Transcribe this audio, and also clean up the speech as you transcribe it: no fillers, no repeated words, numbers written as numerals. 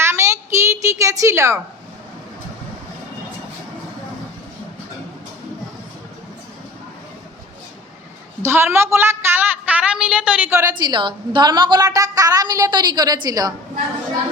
গ্রামে কি টিকে ছিল? ধর্মগোলা কারা মিলে তৈরি করেছিল? ধর্মগোলাটা কারা মিলে তৈরি করেছিল?